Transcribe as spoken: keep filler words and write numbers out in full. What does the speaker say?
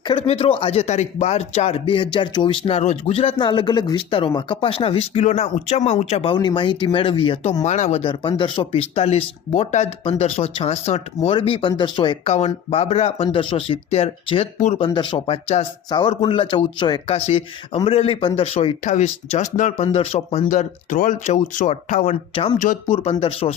ખેડૂત મિત્રો, આજે તારીખ બાર ચાર બે હજાર ચોવીસના રોજ ગુજરાતના અલગ અલગ વિસ્તારોમાં કપાસના વીસ કિલોના ઊંચામાં ઊંચા ભાવની માહિતી મેળવીએ તો માણાવદર પંદરસો પિસ્તાલીસ, બોટાદ પંદરસો છાસઠ, મોરબી પંદરસો એકાવન, બાબરા પંદરસો સિત્તેર, જેતપુર પંદરસો પચાસ, સાવરકુંડલા ચૌદસો એકાસી, અમરેલી પંદરસો અઠ્ઠાવીસ, જસદણ પંદરસો પંદર, ધ્રોલ ચૌદસો અઠ્ઠાવન, જામજોધપુર પંદરસો.